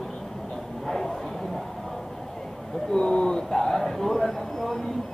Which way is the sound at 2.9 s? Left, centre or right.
Centre.